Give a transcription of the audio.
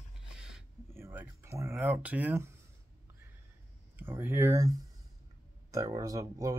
If I can point it out to you. Over here, that was a low